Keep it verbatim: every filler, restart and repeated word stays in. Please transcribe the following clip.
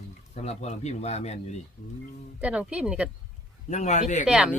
สำหรับพ่อหลวงพี่ผมว่าแม่นอยู่ดิ แต่น้องพิมพ์นี่ก็ ยังว่าเลข ปิดแต้ม